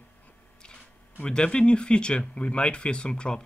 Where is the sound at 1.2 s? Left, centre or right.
Centre.